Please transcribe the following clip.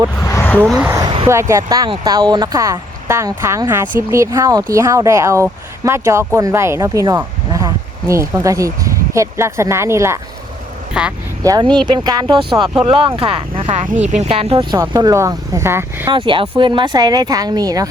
หลุมเพื่อจะตั้งเตานะคะ ตั้งถัง50 ลิตรเฮาที่เฮาได้เอามาเจาะก้นไว้เนาะพี่น้องนะคะ นี่เพิ่นก็สิเฮ็ดลักษณะนี้ละ ค่ะ เดี๋ยวนี่เป็นการทดสอบทดลองค่ะนะคะ นี่เป็นการทดสอบทดลองนะคะเฮาสิเอาฟืนมาใส่ในถังนี้เนาะ